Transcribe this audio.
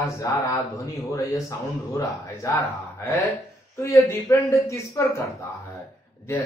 जा रहा, ध्वनि हो रही है, साउंड हो रहा है, जा रहा है, तो ये डिपेंड किस पर करता है?